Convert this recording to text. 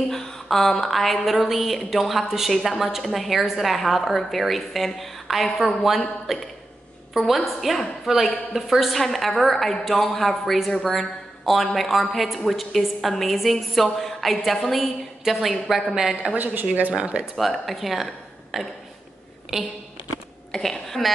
I literally don't have to shave that much, and the hairs that I have are very thin. For like the first time ever, I don't have razor burn on my armpits, which is amazing. So I definitely, definitely recommend. I wish I could show you guys my armpits, but I can't. I can't.